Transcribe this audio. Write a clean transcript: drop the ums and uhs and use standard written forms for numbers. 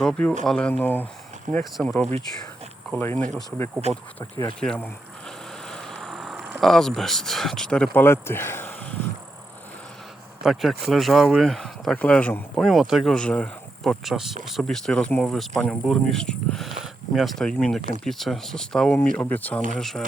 Robił, ale no nie chcę robić kolejnej osobie kłopotów, takie jakie ja mam. Azbest, 4 palety. Tak jak leżały, tak leżą. Pomimo tego, że podczas osobistej rozmowy z panią burmistrz miasta i gminy Kępice zostało mi obiecane, że